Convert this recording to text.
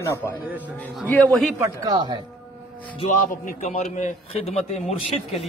ना पाए। ये वही पटका है जो आप अपनी कमर में खिदमत मुर्शिद के लिए।